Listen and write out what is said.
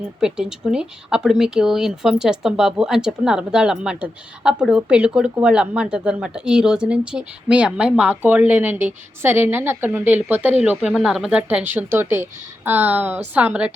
పెట్టించుకుని అప్పుడు మీకు ఇన్ఫామ్ చేస్తాం బాబు అని చెప్పి నర్మదా వాళ్ళ అమ్మ అంటది. అప్పుడు పెళ్ళి కొడుకు వాళ్ళ అమ్మ అంటది అనమాట, ఈ రోజు నుంచి మీ అమ్మాయి మా కోడలేనండి, సరేనని అక్కడ నుండి వెళ్ళిపోతారు. ఈ లోపేమో నర్మదా టెన్షన్ తోటి సామ్రాట్.